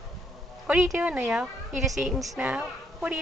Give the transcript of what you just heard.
What are you doing, Leo? You just eating snow? What are you